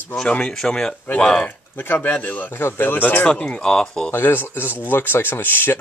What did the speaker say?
Show me it. Right there. Look how bad they look. Look how bad That's fucking awful. Like this just looks like someone shit.